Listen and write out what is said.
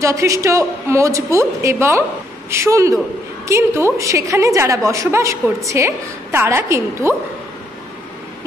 যথেষ্ট মজবুত এবং সুন্দর, কিন্তু সেখানে যারা বসবাস করছে তারা কিন্তু।